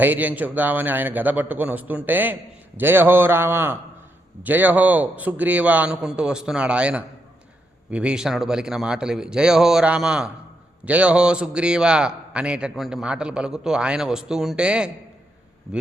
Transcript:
ధైర్యం చెబుదామని ఆయన గద పట్టుకొని వస్తుంటే జయహో రామ జయహో సుగ్రీవ అనుకుంటూ వస్తున్నాడు ఆయన. విభీషణుడు పలికిన మాటలు ఇవి. జయహో రామ జయహో సుగ్రీవ అనేటటువంటి మాటలు పలుకుతూ ఆయన వస్తూ ఉంటే.